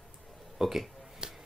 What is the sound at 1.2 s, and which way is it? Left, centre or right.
Music, right.